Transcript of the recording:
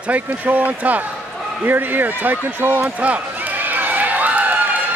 Tight control on top. Ear to ear, tight control on top.